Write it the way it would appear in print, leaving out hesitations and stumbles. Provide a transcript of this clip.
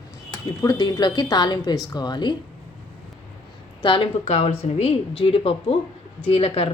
ఇప్పుడు దీంట్లోకి తాలింపు వేసుకోవాలి. తాలింపుకు కావాల్సినవి జీడిపప్పు, జీలకర్ర.